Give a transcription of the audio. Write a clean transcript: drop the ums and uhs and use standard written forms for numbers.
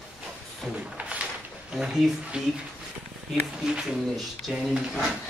So he speaks English. Jain.